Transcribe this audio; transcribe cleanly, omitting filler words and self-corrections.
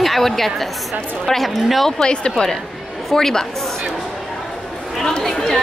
I would get this, but I have no place to put it. 40 bucks. I don't think.